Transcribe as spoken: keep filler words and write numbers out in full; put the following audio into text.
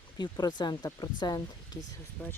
Пів процента, процент, якісь ось бачите.